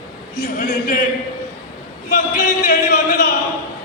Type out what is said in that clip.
ഞാൻ എന്റെ മക്കളെ തേടി വന്നതാ.